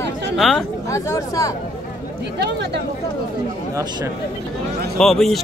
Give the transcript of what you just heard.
Ha? 1100. Yaxshi. Xo'p, bu.